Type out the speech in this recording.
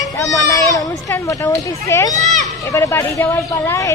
তা মনাইয়ের অনুষ্ঠান মোটামুটি শেষ, এবারে বাড়ি যাওয়ার পালা।